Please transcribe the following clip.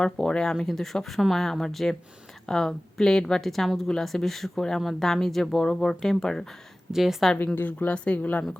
পরে আমি কিন্তু সবসময় আমার যে প্লেট বাটি চামচগুলো আছে, বিশেষ করে আমার দামি যে বড় বড় টেম্পার যে সার্ভিং ডিশগুলো আছে, এগুলো আমি।